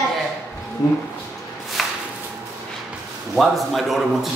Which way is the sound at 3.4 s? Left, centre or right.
Centre.